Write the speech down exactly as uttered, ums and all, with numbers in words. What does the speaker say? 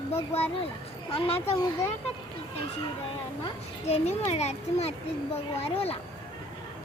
भगवा रोवला. मानाचा मुजरा करते त्या शिवरायांना, ज्यांनी मराठी मातीत भगवा रोवला.